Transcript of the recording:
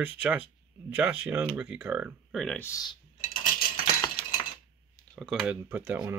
Josh Jung rookie card. Very nice. So I'll go ahead and put that one